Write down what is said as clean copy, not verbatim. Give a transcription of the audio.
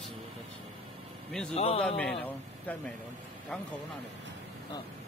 民俗都在美浓，在美浓港口那里。嗯。